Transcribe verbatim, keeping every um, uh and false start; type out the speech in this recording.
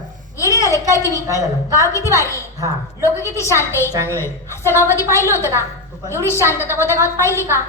येडे झाले काय तुम्ही? काय झालं? गाव किती भारी. हा. लोक किती शांत आहे. चांगलं आहे. असं गाव कधी पाहिलं होतं का? एवढी शांतता कोणत्या गावात पाहिली का?